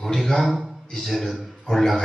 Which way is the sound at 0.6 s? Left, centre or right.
Centre.